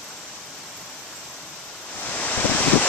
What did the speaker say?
(no speech)